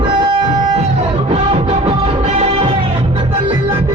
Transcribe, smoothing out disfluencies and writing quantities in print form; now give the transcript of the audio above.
తల్లి.